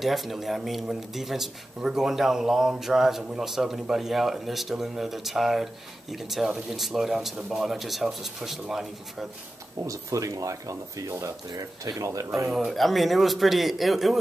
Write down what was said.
Definitely. I mean, when the defense, when we're going down long drives and we don't sub anybody out and they're still in there, they're tired, you can tell they're getting slow down to the ball, and that just helps us push the line even further. What was the footing like on the field out there, taking all that rain? I mean, it was pretty. It